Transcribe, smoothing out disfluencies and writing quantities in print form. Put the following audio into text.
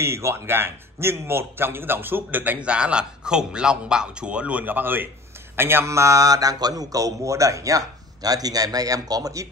Gọn gàng, nhưng một trong những dòng súp được đánh giá là khủng long bạo chúa luôn các bác ơi. Anh em đang có nhu cầu mua đẩy nhá. Đấy, thì ngày hôm nay em có một ít.